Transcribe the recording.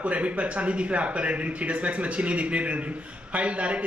आपको रेविट पे अच्छा नहीं दिख रहा है आपका rendering, 3ds Max में अच्छी नहीं दिख रही है rendering, file direct.